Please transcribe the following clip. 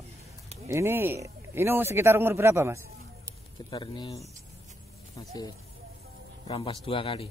Ini sekitar umur berapa, Mas? Sekitar ini masih rampas 2 kali.